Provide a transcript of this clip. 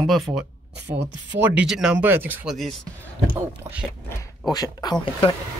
Number for the 4-digit number, I think for this. Oh shit. Oh shit. Oh my god.